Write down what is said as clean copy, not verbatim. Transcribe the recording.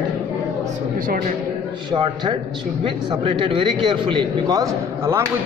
Short head. Short head should be separated very carefully because along with